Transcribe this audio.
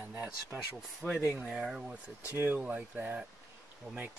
And that special fitting there with the two like that will make